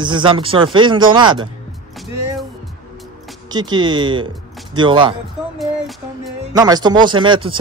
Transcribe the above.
Esse exame que o senhor fez não deu nada? Deu. O que que deu lá? Eu tomei. Não, mas tomou os remédios tudo.